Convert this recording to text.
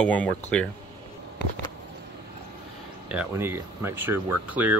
When we're clear. Yeah, we need to make sure we're clear.